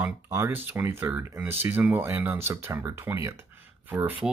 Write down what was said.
On August 23rd, and the season will end on September 20th. For a full